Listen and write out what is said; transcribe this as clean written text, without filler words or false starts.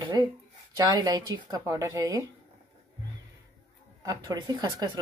4 इलायची का पाउडर है ये। अब थोड़ी सी खसखस।